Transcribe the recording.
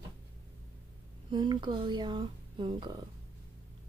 Moon glow, y'all. Moon glow.